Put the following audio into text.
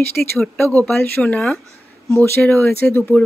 মিষ্টি ছোট্ট গোপাল সোনা বসে রয়েছে দুপুর।